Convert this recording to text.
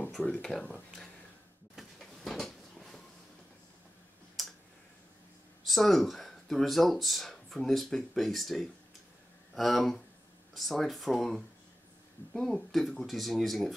Through the camera. So, the results from this big beastie, aside from difficulties in using it.